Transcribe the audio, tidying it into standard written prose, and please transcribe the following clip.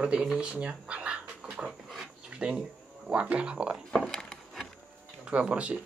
Seperti ini isinya. Alah, goblok. Seperti ini. Wakeh lah pokoknya. Dua porsi.